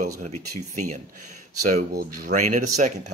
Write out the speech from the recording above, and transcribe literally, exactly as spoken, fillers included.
is gonna be too thin. So we'll drain it a second time.